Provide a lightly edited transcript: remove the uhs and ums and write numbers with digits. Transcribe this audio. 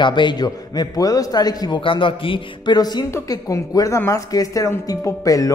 Cabello. Me puedo estar equivocando aquí, pero siento que concuerda más que este era un tipo pelón.